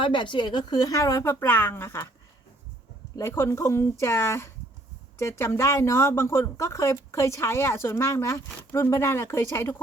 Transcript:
แบบ11ก็คือ500พระปรางอะค่ะ หลายคนคงจะจำได้เนาะบางคนก็เคยใช้อะส่วนมากนะ รุ่นป้านาแหละเคยใช้ทุกคน